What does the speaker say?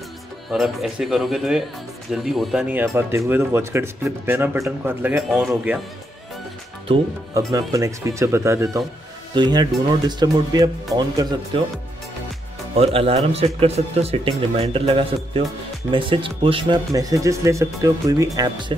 और आप ऐसे करोगे तो ये जल्दी होता नहीं है। अब आप देखोगे तो वॉच का डिस्प्ले बिना बटन को हाथ लगाए ऑन हो गया। तो अब मैं आपको नेक्स्ट फीचर बता देता हूँ। तो यहाँ do not disturb mode भी आप ऑन कर सकते हो और अलार्म सेट कर सकते हो, सेटिंग रिमाइंडर लगा सकते हो, मैसेज पुश में आप मैसेजेस ले सकते हो कोई भी ऐप से।